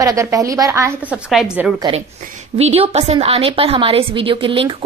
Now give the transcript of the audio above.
पर अगर पहली बार आए हैं तो सब्सक्राइब जरूर करें। वीडियो पसंद आने पर हमारे इस वीडियो के लिंक को